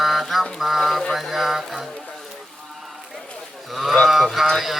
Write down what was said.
ธัมมา อัพยากตา สุขาย